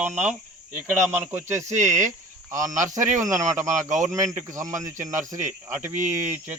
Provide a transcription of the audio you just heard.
ఉన్నాం. ఇక్కడ మనకు వచ్చేసి ఆ నర్సరీ ఉందన్నమాట. మన గవర్నమెంట్కి సంబంధించిన నర్సరీ, అటవీ.